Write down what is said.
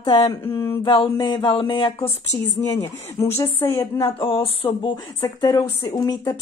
Velmi, velmi jako spřízněně. Může se jednat o osobu, se kterou si umíte